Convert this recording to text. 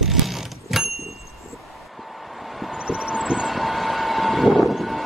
(no speech)